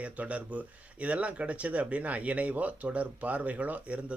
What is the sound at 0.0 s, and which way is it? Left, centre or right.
Speech, right.